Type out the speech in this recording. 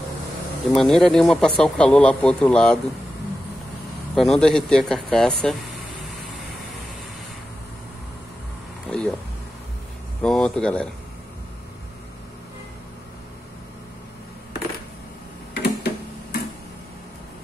De maneira nenhuma passar o calor lá pro outro lado, para não derreter a carcaça. Aí, ó. Pronto, galera.